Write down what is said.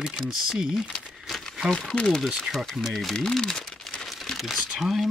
We can see how cool this truck may be. It's time.